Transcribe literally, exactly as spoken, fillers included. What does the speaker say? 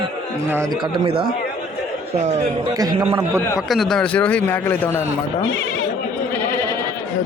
ఇంకా అది కట్ట మీద. సో ఓకే, ఇంకా మనం ప- పక్కన చూద్దాం. ఇక్కడ సిరోహి మేకలు అయితే ఉన్నాయన్నమాట.